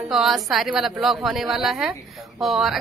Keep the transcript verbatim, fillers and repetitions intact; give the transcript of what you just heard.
तो आज शायरी वाला ब्लॉग होने वाला है। और।